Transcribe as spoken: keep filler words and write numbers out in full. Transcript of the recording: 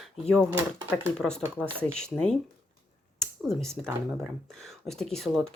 Йогурт такий просто класичний. Ну, замість сметани ми беремо. Ось такий солодкий.